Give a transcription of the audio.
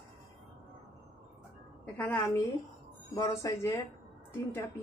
এখানে আমি বড় সাইজের তিনটা।